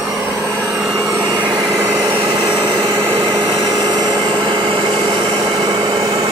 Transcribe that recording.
(no speech)